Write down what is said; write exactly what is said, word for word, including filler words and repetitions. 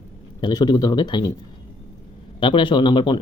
তাহলে সঠিক উত্তর হবে থাইমিন। তারপরে আসো নাম্বার।